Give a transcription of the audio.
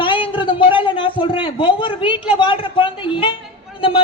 தாயங்கிறது முறையில நான் சொல்றேன், ஒவ்வொரு வீட்டுல வாழ்ற குழந்தை ஏன் குழந்தை.